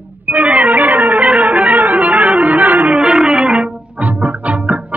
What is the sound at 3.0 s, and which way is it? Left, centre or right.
Music, centre.